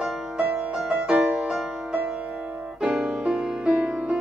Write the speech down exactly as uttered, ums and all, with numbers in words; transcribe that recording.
(no speech)